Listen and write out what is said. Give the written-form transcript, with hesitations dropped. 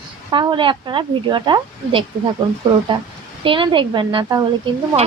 তাহলে আপনারা ভিডিওটা দেখতে থাকুন, পুরোটা টেনে দেখবেন না, তাহলে কিন্তু।